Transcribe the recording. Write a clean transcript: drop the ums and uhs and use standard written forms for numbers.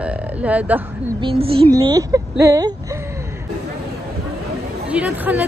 لهذا البنزين. ليه جينا دخلنا.